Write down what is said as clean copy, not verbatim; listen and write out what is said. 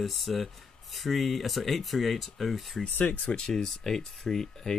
Is 838036, which is 838.